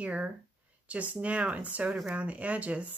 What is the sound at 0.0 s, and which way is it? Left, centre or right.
Speech, right.